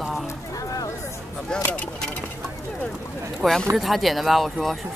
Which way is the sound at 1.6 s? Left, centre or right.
Left.